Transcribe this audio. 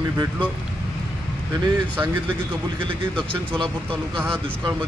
मी भेटलो, त्यांनी सांगितलं की कबूल केले की दक्षिण सोलापूर तालुका हा दुष्काळमध्ये.